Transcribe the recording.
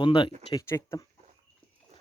Onu da çekecektim.